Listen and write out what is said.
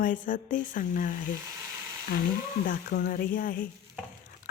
बनवायचा ते सांगणार आहे आणि दाखवणारही आहे.